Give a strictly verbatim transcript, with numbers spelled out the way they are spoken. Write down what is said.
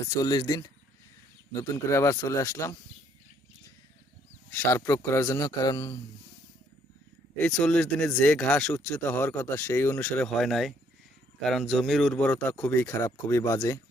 চল্লিশ দিন নতুন করে আবার চলে আসলাম সার প্রয়োগ করার জন্য, কারণ এই চল্লিশ দিনে যে ঘাস উচ্চতা হওয়ার কথা সেই অনুসারে হয় নাই, কারণ জমির উর্বরতা খুবই খারাপ, খুবই বাজে।